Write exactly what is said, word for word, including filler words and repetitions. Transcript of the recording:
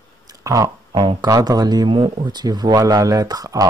A. Encadre les mots où tu vois la lettre A.